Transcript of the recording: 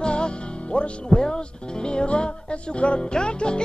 Orson Welles, Mira, and su garganta.